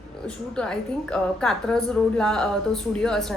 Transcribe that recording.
Shoot I think Katraj रोडला तो studio असणार.